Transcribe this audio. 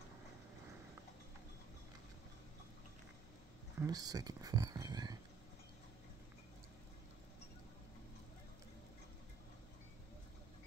The second foot right there.